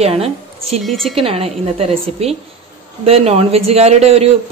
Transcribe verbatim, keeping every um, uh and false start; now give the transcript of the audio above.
ആണ് chilli chicken ആണ് ഇന്നത്തെ റെസിപ്പി. ഇത് നോൺ വെജുകാരുടെ ഒരു